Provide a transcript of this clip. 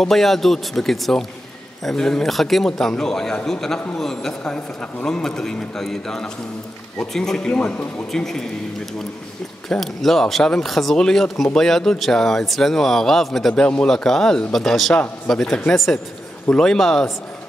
כמו ביהדות, בקיצור. הם מחקים אותם. לא, היהדות, אנחנו דווקא ההפך, אנחנו לא ממדרים את הידע, אנחנו רוצים שתלמד, רוצים שילמדו אנשים. כן, לא, עכשיו הם חזרו להיות כמו ביהדות, שאצלנו הרב מדבר מול הקהל, בדרשה, בבית הכנסת. הוא לא עם.